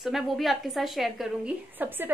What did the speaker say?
तो मैं वो भी आपके साथ शेयर करूंगी। सबसे